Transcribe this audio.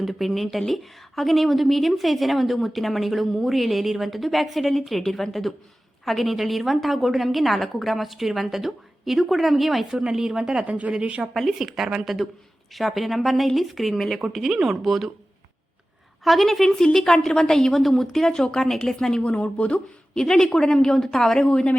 ಒಂದು ಪೆಂಡೆಂಟಲ್ಲಿ. ಹಾಗೆಯೇ ಒಂದು ಮೀಡಿಯಂ ಸೈಜಿನ ಒಂದು ಮುತ್ತಿನ ಮಣಿಗಳು ಮೂರು ಎಳೆಯಲ್ಲಿ ಇರುವಂಥದ್ದು, ಬ್ಯಾಕ್ ಸೈಡಲ್ಲಿ ಥ್ರೆಡ್ ಇರುವಂಥದ್ದು. ಹಾಗೆಯೇ ಇದರಲ್ಲಿ ಇರುವಂತಹ ಗೋಲ್ಡ್ ನಮಗೆ 4 ಗ್ರಾಮ್ ಅಷ್ಟು ಇರುವಂಥದ್ದು. ಇದು ಕೂಡ ನಮಗೆ ಮೈಸೂರಿನಲ್ಲಿ ಇರುವಂಥ ರತನ್ ಜ್ಯುವೆಲರಿ ಶಾಪಲ್ಲಿ ಸಿಗ್ತಾ ಇರುವಂಥದ್ದು. ಶಾಪಿನ ನಂಬರ್ನ ಇಲ್ಲಿ ಸ್ಕ್ರೀನ್ ಮೇಲೆ ಕೊಟ್ಟಿದ್ದೀನಿ, ನೋಡ್ಬೋದು. ಹಾಗೆಯೇ ಫ್ರೆಂಡ್ಸ್, ಇಲ್ಲಿ ಕಾಣ್ತಿರುವಂಥ ಈ ಒಂದು ಮುತ್ತಿನ ಚೋಕರ್ ನೆಕ್ಲೆಸ್ನ ನೀವು ನೋಡ್ಬೋದು. ಇದರಲ್ಲಿ ಕೂಡ ನಮಗೆ ಒಂದು ತಾವರೆ ಹೂವಿನ.